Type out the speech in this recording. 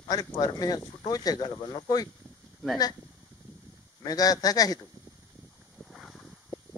අනිත් පාර මෙහෙ ටෝච් එක ගහලා බලනවා කොයි? නෑ. මේක සැක හිතුණා.